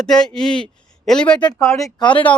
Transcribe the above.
అయితే ఈ elevated corridor.